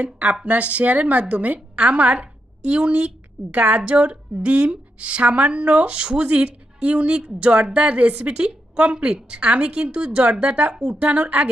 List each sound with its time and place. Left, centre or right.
0.0 s a woman's voice: right
9.4 s a woman's voice: right
10.8 s a woman's voice: right
11.1 s a woman's voice: right